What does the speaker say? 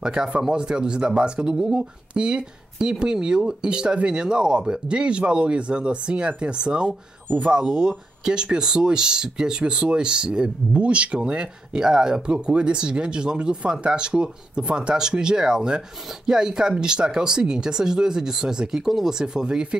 Aquela famosa traduzida básica do Google, e imprimiu e está vendendo a obra, desvalorizando assim a atenção, o valor que as pessoas buscam, né, a procura desses grandes nomes do fantástico em geral, né? E aí cabe destacar o seguinte: essas duas edições aqui, quando você for verificar,